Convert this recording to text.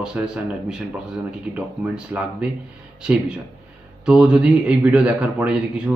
Process and admission প্রসেসের জন্য কী কী documents লাগবে সেই বিষয়। তো যদি এই ভিডিও দেখার পরে যদি কিছু